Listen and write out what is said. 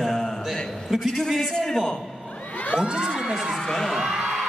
네. 우리 BTOB의 새 앨범 언제쯤 만날 수 있을까요?